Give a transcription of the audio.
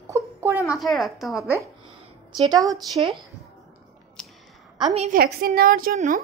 খুব করে মাথায় রাখতে হবে, যেটা হচ্ছে আমি ভ্যাকসিন নেওয়ার জন্য।